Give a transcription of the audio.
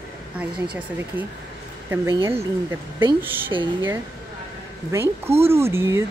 Ai, gente, essa daqui também é linda, bem cheia, bem cururida.